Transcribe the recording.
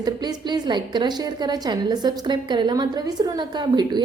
तर please please like करा, share करा, चॅनलला सबस्क्राईब करायला मात्र विसरू नका. भेटूया.